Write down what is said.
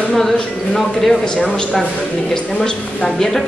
Modos, no creo que seamos tantos, ni que estemos tan bien.